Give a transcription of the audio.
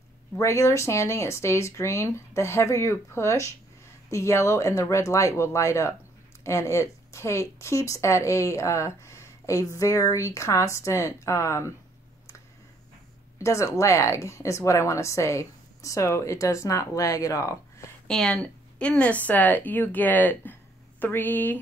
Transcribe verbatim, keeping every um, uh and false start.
Regular sanding, it stays green. The heavier you push, the yellow and the red light will light up, and it keeps at a, uh, a very constant, um, it doesn't lag is what I want to say. So it does not lag at all. And in this set, you get three.